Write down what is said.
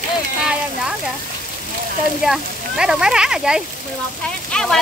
Hai em nhỏ kìa. Cưng chưa? Bé được mấy tháng rồi chị? 11 tháng.